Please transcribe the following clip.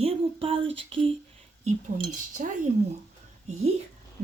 Палички і поміщаємо їх.